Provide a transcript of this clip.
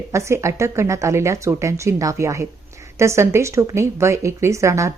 असे अटक करण्यात आलेल्या चोरट्यांची नावे आहेत. तर संदेश ठोकणे, वय 21, राहणार.